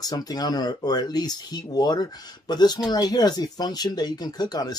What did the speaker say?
something on or at least heat water. But this one right here has a function that you can cook on it.